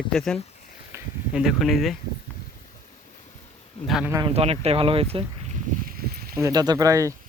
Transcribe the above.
দেখতেছেন, এই দেখুন, এই যে ধান কিন্তু অনেকটাই ভালো হয়েছে, যেটাতে প্রায়।